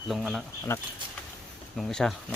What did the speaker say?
Tatlong anak nung isa.